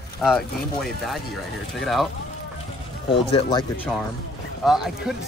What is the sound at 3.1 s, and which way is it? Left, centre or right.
Speech, centre.